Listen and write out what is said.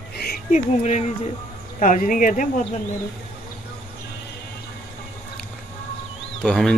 ये घूम रहे नीचे। ताऊ जी नहीं कहते हैं बहुत बंदर है। तो हम।